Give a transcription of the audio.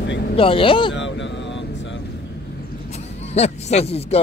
No, yeah? No, not at all. So. Says he's going.